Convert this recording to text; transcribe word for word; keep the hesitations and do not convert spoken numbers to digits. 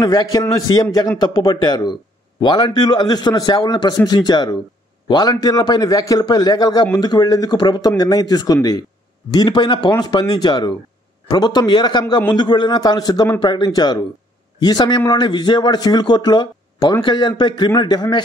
వ్యాఖ్యలను సీఎం జగన్ తప్పుపట్టారు. వాలంటీర్లు అందిస్తున్న సేవలను ప్రశంసించారు. వాలంటీర్లపైన వ్యాఖ్యలపై లీగల్గా ముందుకు వెళ్లేందుకు ప్రభుత్వం నిర్ణయం తీసుకుంది. దీనిపైన పవన్ స్పందించారు. ప్రభుత్వం ఏ రకంగా ముందుకు వెళ్లినా తాను సిద్ధమని ప్రకటించారు. ఈ సమయంలోనే విజయవాడ సివిల్ కోర్టులో పవన్ కళ్యాణ్పై క్రిమినల్ డెఫమేషన్.